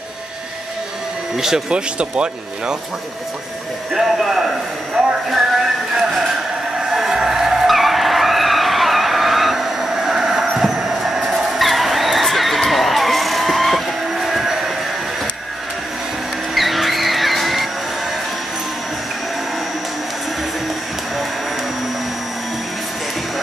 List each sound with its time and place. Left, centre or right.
1.3 s speech: centre
1.7 s speech: right
3.9 s speech: centre
5.0 s a sound: centre
6.9 s a sound: centre
7.2 s vehicle: centre
14.1 s train: centre
16.5 s vehicle: centre